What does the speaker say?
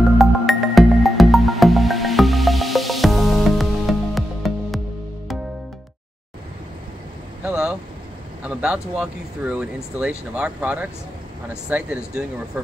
Hello, I'm about to walk you through an installation of our products on a site that is doing a